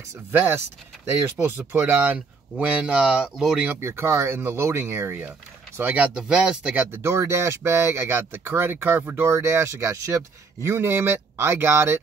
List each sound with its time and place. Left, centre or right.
0.3 s speech: right
2.1 s speech: centre
3.8 s speech: right; by 6.9 s centre
6.9 s speech: right